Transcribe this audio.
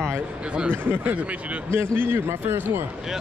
All right. Yes, sir. Nice to meet you, dude. Nice to meet you. My first one. Yeah.